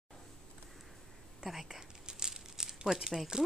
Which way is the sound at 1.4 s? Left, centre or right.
Centre.